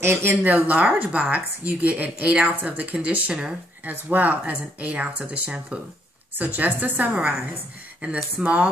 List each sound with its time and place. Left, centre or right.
0.0 s speech: right
0.4 s speech: right